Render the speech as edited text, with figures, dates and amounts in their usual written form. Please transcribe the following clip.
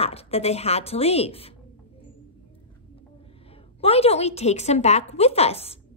that they had to leave. "Why don't we take some back with us?"